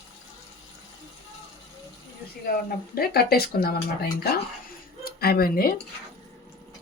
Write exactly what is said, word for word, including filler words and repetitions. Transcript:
జ్యూసీగా ఉన్నప్పుడే కట్టేసుకుందాం అనమాట. ఇంకా అయిపోయింది.